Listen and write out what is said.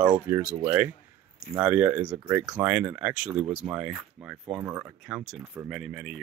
12 years away. Nadia is a great client and actually was my former accountant for many, many